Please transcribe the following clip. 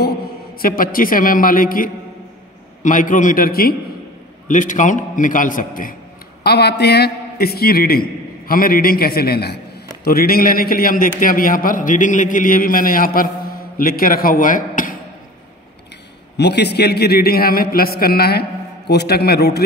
से 25 mm वाले की माइक्रोमीटर की लिस्ट काउंट निकाल सकते हैं। अब आते हैं इसकी रीडिंग, हमें रीडिंग कैसे लेना है। तो रीडिंग लेने के लिए हम देखते हैं, अब यहाँ पर रीडिंग लेने के लिए भी मैंने यहाँ पर लिख के रखा हुआ है। मुख्य स्केल की रीडिंग हमें प्लस करना है, कोष्टक में रोटरी।